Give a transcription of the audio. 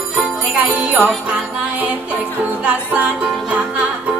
願いを叶えてくださいな。